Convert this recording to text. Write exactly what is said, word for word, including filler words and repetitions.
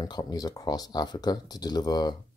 Companies across Africa to deliver.